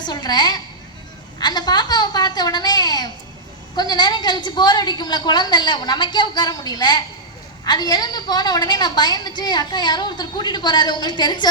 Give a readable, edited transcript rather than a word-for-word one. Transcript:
சொல்றேன். அந்த பாப்பாவை பார்த்த உடனே கொஞ்ச நேரம் கழிச்சு போர் அடிக்கும்ல, குழந்தை இல்ல, நமக்கே உட்கார முடியல. அது எழுந்து போன உடனே நான் பயந்துட்டு, அக்கா யாரோ ஒருத்தர் கூட்டிட்டு போறாரு, உங்களுக்கு தெரிஞ்ச.